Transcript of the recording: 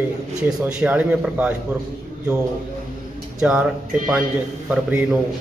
646ویں پرکاش پرب جو 4 تے 5 فروری نوں۔